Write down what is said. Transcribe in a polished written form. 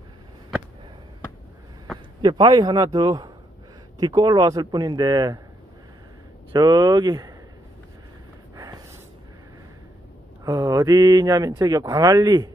이제 바위 하나 더 딛고 올라왔을 뿐인데 저기 어디냐면 저기 광안리.